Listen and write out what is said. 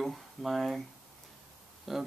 My